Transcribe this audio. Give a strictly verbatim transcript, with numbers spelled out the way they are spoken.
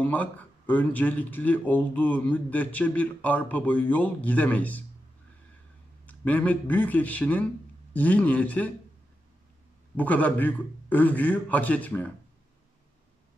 Almak öncelikli olduğu müddetçe bir arpa boyu yol gidemeyiz. Mehmet Büyükekşi'nin iyi niyeti bu kadar büyük övgüyü hak etmiyor.